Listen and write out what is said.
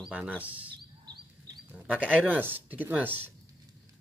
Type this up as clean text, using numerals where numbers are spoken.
Panas. Nah, pakai air, Mas, dikit, Mas.